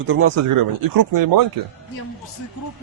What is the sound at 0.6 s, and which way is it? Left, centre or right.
Speech, right.